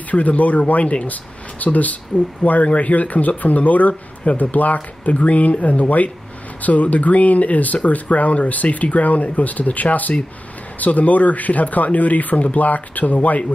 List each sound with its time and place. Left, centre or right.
0.1 s speech: left